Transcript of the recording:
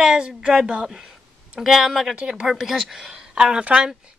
Drive belt. Okay, I'm not going to take it apart because I don't have time.